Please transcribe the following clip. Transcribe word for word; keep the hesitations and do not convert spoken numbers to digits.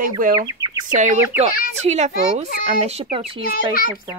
They will. So we've got two levels and they should be able to use both of them.